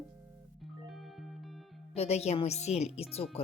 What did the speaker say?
Додаємо сіль і цукор.